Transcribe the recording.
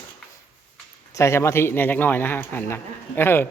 ใส่สมาธิเนี่ยจักหน่อยนะฮะ หั่นนะ เออ